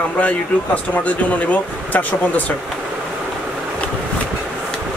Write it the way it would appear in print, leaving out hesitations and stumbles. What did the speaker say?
আমরা ইউটিউব কাস্টমারদের জন্য নেব 450 টাকা।